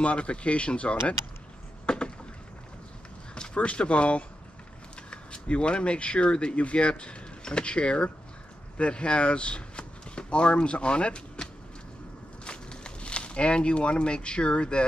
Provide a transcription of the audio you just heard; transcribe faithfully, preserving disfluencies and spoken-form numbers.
Modifications on it. First of all, you want to make sure that you get a chair that has arms on it, and you want to make sure that